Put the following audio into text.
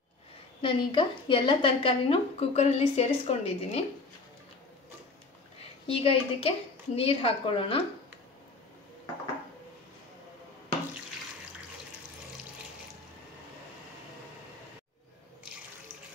ನಾನೀಗ ಎಲ್ಲ ತರಕಾರಿನೂ ಕುಕ್ಕರಲ್ಲಿ ಸೇರಿಸ್ಕೊಂಡಿದ್ದೀನಿ. ಈಗ ಇದಕ್ಕೆ ನೀರು ಹಾಕ್ಕೊಳ್ಳೋಣ.